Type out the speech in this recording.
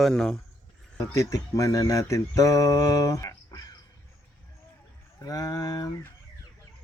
No? Titikman na natin to. Tadaan.